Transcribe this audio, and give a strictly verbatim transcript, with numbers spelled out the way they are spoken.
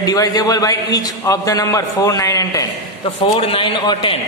Divisible by each of the number four, nine and ten. तो four, nine और ten.